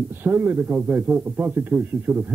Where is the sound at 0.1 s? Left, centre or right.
Right.